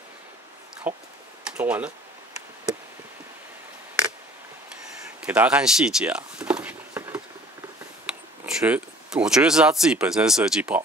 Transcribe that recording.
好，装完了，给大家看细节啊。我觉得是他自己本身设计不好。